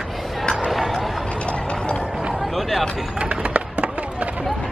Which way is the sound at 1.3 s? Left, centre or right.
Left.